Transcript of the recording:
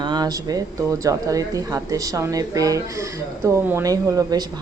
আসবে। তো যথারীতি হাতের সামনে পেয়ে তো মনেই হলো বেশ।